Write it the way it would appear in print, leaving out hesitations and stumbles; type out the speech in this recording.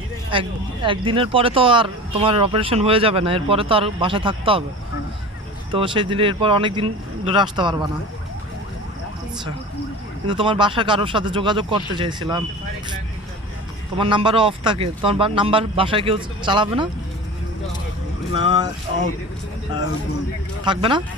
একদিনের পরে তো আর তোমার অপারেশন হয়ে যাবে না, এরপরে তো আর বাসায় থাকতে হবে। তো সেই দিন এরপর অনেক দিন ধরে আসতে পারবা না। আচ্ছা, কিন্তু তোমার বাসায় কারোর সাথে যোগাযোগ করতে চাইছিলাম, তোমার নাম্বারও অফ থাকে, তোমার নাম্বার বাসায় কেউ চালাবে না? না, থাকবে না?